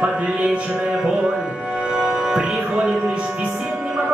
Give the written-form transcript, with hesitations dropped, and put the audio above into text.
Подлеченная боль приходит лишь весенним.